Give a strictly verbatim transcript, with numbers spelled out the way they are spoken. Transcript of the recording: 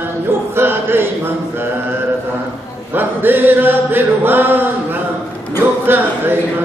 Ñuqa kayman karqa, bandera peruana, ñuqa kayman.